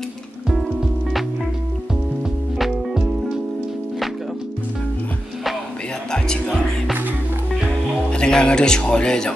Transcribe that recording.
俾一大匙羹鹽，一陣間嗰啲菜咧就。